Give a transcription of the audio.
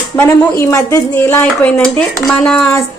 మనము ఈ మధ్య ఎలా అయిపోయిందంటే మన